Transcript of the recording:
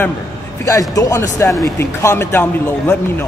Remember, if you guys don't understand anything, comment down below, let me know.